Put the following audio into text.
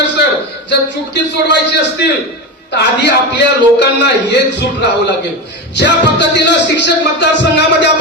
Sir, जर चुटकीत सोडवायची असतील तर आधी आपल्या लोकांना एकजूट राहावं लागेल. ज्या पद्धतीनं शिक्षक मतदारसंघामध्ये आपण